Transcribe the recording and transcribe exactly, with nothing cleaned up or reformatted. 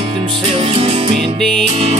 Themselves for spending.